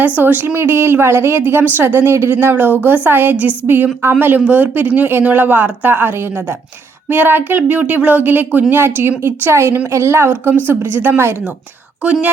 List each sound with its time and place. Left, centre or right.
0.0 s a woman's voice: right